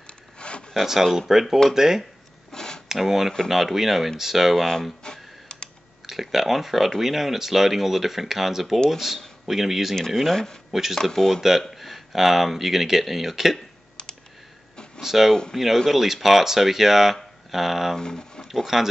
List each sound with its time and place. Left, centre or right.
0.0 s zipper: left
1.1 s speech: centre
2.5 s a sound: centre
2.9 s speech: centre
4.6 s speech: centre
5.0 s computer keyboard: left
6.0 s speech: centre
9.9 s speech: centre
10.7 s speech: centre
11.0 s speech: centre
11.6 s speech: centre
15.0 s speech: centre
17.9 s speech: centre
18.5 s speech: centre